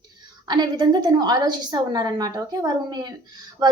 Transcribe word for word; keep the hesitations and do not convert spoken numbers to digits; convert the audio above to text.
అనే విధంగా తను ఆలోచిస్తూ ఉన్నారనమాట. ఓకే, వారు మీ వారు.